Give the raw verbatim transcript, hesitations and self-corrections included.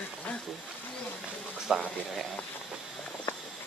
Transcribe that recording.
ខ្សាទៀតហើយ។